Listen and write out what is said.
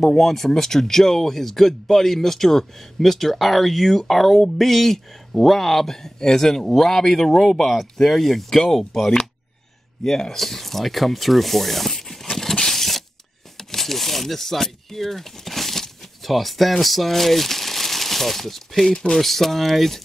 One for Mr. Joe, his good buddy, Mr. RUROB, Rob, as in Robbie the Robot. There you go, buddy. Yes, I come through for you. Let's see what's on this side here. Toss that aside. Toss this paper aside.